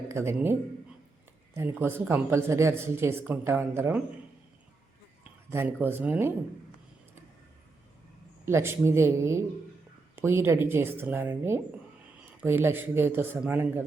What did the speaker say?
కదండి. దానికోసం కంపల్సరీ అరిసెలు చేసుకుంటాం అందరం. దానికోసమని లక్ష్మీదేవి పొయ్యి రెడీ చేస్తున్నానండి. పొయ్యి లక్ష్మీదేవితో సమానం కదా.